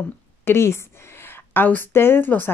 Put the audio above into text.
Cris, a ustedes los